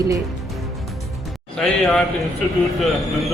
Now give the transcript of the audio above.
Sai art institute.